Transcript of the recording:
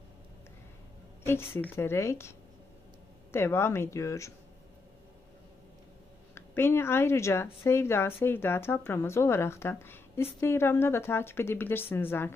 Eksilterek devam ediyorum. Beni ayrıca Sevda Sevda Tapramaz olaraktan Instagram'da da takip edebilirsiniz arkadaşlar.